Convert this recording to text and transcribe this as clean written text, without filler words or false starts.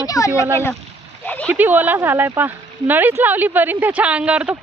किती ओला झालाय पा. नळीच लावली पर्यंत त्याच्या अंगावर तो.